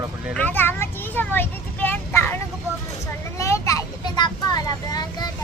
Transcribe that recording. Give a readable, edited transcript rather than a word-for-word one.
பிள்ளைகள். அது அம்மா டியூஷன் போயிட்டு பேர் டவுனுக்கு போகணும்னு சொன்ன லேட் ஆயிட்டு. இப்போ இந்த அப்பா வர அப்படிதான் கேட்டேன்.